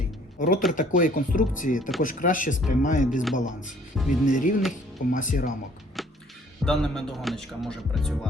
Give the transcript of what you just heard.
Ротор такої конструкції також краще сприймає дисбаланс від нерівних по масі рамок. Дана медогоночка може працювати.